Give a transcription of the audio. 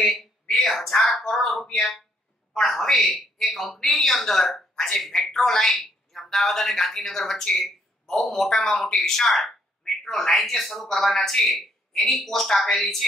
2000 કરોડ રૂપિયા. પણ હવે એ કંપનીની અંદર આજે મેટ્રો લાઈન, જે અમદાવાદ અને ગાંધીનગર વચ્ચે બહુ મોટામાં મોટી વિશાળ મેટ્રો લાઈન જે શરૂ કરવાના છે, એની કોસ્ટ આપેલી છે.